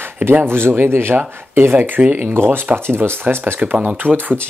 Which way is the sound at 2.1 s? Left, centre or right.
Right.